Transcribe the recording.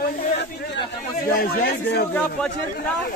Jejé e Débora. Pode entrar.